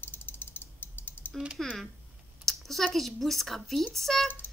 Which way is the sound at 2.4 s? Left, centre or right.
Centre.